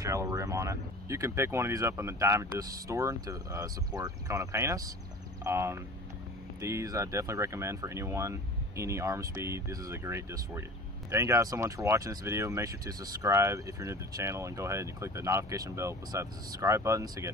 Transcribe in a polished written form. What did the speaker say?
Shallow rim on it. You can pick one of these up on the Diamond Disc store to support Kona Panis. These I definitely recommend for anyone, any arm speed. This is a great disc for you. Thank you guys so much for watching this video. Make sure to subscribe if you're new to the channel, and go ahead and click the notification bell beside the subscribe button so you get